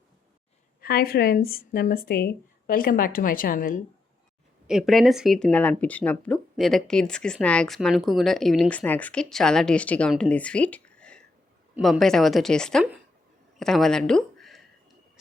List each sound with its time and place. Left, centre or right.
0.8 s a woman's voice: left
4.6 s speech: centre